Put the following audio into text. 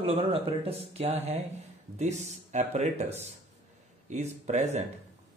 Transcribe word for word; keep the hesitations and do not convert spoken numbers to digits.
Glomerular apparatus क्या है? This apparatus is present.